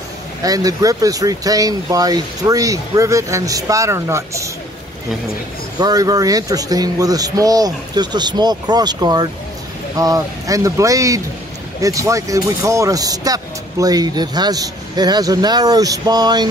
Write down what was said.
And the grip is retained by 3 rivet and spatter nuts. Very, very interesting, with a small, just a small cross guard. And the blade, it's like, we call it a stepped blade. It has a narrow spine.